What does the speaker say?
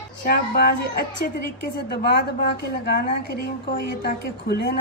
शाबाश, अच्छे तरीके से दबा दबा के लगाना है क्रीम को, ये ताकि खुले ना।